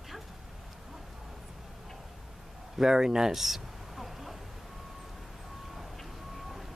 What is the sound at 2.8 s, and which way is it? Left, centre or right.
Speech, right.